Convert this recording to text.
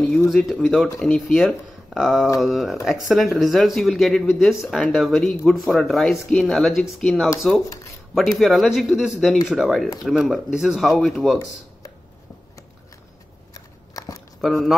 Use it without any fear. Excellent results you will get it with this, and very good for a dry skin, allergic skin also. But if you are allergic to this, then you should avoid it. Remember, this is how it works. But not.